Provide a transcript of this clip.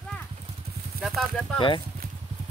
Di atas, di atas. Oke.